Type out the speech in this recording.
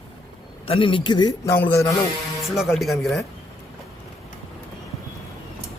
தண்ணி நிற்குது. நான் உங்களுக்கு அதை நல்லா ஃபுல்லாக கழட்டி காமிக்கிறேன்.